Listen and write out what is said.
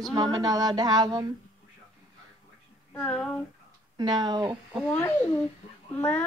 Is Mama not allowed to have them? No. No. Why?